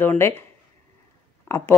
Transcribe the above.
അപ്പോൾ.